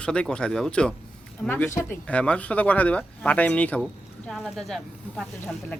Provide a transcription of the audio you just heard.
সাথেই কষায় দেবা, বুঝছো? মাংসের সাথেই? হ্যাঁ, মাংসের সাথে কষায় দেবা, পাটা এমনিই খাবো। এটা আলাদা যা পাত্রে ঢালতে লাগবে।